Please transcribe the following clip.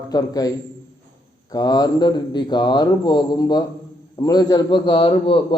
ഡോക്ടർക്കായി. Car പോകുമ്പോൾ നമ്മൾ ചിലപ്പോൾ കാറ്.